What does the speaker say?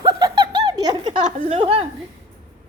เดี๋ยวขาร่วง